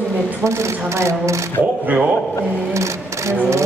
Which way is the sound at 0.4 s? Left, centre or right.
Right.